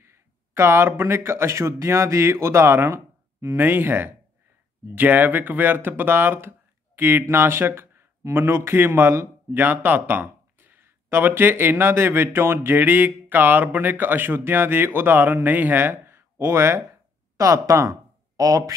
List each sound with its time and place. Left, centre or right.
0.0 s speech: right